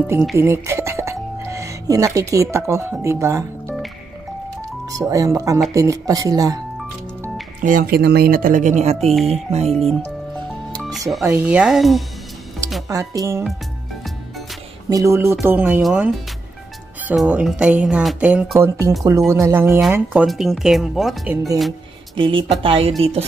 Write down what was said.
Konting tinik. Yung nakikita ko, di ba? So, ayan, baka matinik pa sila. Ayan, kinamay na talaga ni Ate Mylene. So, ayan, yung ating niluluto ngayon. So, hintayin natin. Konting kulo na lang yan. Konting kembot. And then, lilipat tayo dito.